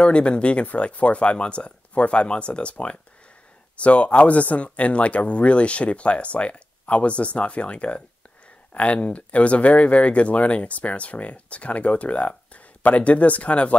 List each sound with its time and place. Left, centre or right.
0.0 s speech: centre